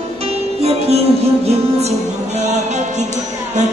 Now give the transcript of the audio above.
一片遙遠漸黃落葉。